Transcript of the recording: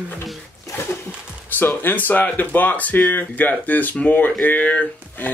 So inside the box here, you got this MOREAIR.